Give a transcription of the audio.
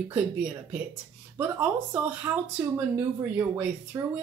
You could be in a pit, but also how to maneuver your way through it.